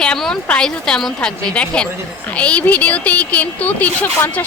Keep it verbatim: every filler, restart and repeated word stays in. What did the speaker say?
তেমন প্রাইসও তেমন থাকবে। দেখেন, এই ভিডিওতেই কিন্তু তিনশো পঞ্চাশ।